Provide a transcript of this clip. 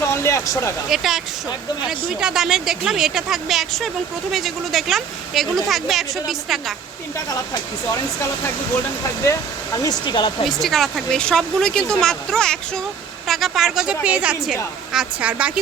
Only 100 টাকা। এটা 100। মানে একদম 100। দুইটা দামের দেখলাম, এটা থাকবে 100 এবং প্রথমে যেগুলো দেখলাম এগুলো থাকবে 120 টাকা। তিনটা কালার থাকতেছে, অরেঞ্জ কালার থাকবে, গোল্ডেন থাকবে আর মিষ্টি কালার থাকবে। মিষ্টি কালার থাকবে। সবগুলো কিন্তু মাত্র 100 টাকা পার গজে পেয়ে যাচ্ছেন। আচ্ছা, আর বাকি।